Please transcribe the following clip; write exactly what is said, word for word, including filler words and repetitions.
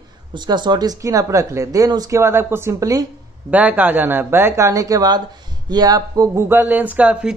उसका short screen आप रख ले। Then उसके बाद आपको सिंपली बैक आ जाना है। बैक आने के बाद ये आपको गूगल लेंस का फीचर।